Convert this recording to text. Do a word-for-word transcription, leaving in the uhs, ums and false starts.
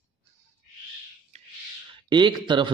एक तरफ।